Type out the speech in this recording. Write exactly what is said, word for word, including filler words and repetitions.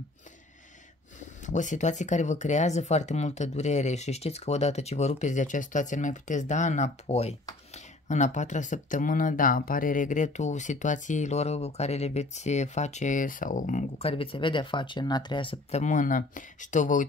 O situație care vă creează foarte multă durere și știți că odată ce vă rupeți de această situație nu mai puteți da înapoi. În a patra săptămână, da, apare regretul situațiilor care le veți face sau cu care veți avea de-a face în a treia săptămână și tot vă